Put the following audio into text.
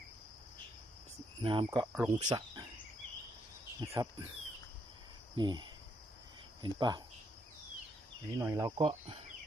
น้ำก็ลงสระ นะครับ นี่ เห็นเปล่า นิดหน่อยเราก็